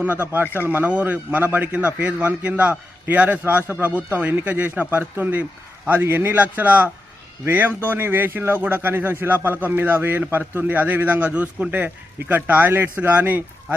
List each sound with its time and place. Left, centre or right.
0.0 s a man's voice: right